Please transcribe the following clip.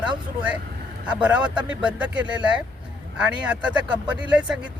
भराव सुरू आहे. हा भराव आता मी बंद केलेला आहे आणि आता त्या कंपनीलाही सांगितलं.